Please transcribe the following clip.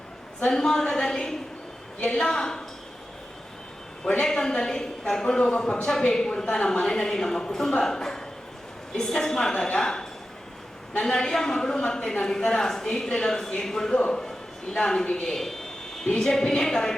ಸನ್ಮಾರ್ಗದಲ್ಲಿ ಎಲ್ಲ ಒಳ್ಳೆತನದಲ್ಲಿ ಕರ್ಕೊಂಡು ಹೋಗೋ ಪಕ್ಷ ಬೇಕು ಅಂತ ನಮ್ಮ ಮನೆಯಲ್ಲಿ ನಮ್ಮ ಕುಟುಂಬ ಡಿಸ್ಕಸ್ ಮಾಡಿದಾಗ, ನನ್ನ ಅಳಿಯ ಮಗಳು ಮತ್ತೆ ನನ್ನ ಇತರ ಸ್ನೇಹಿತರೆಲ್ಲರೂ ಸೇರಿಕೊಂಡು, ಇಲ್ಲ, ನಿಮಗೆ ಬಿಜೆಪಿನೇ ಕರೆಕ್ಟ್.